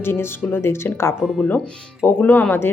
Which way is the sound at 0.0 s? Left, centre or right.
Left.